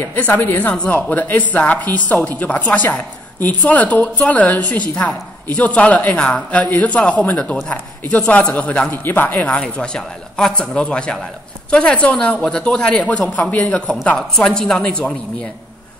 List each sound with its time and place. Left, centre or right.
0.1 s a man's voice: left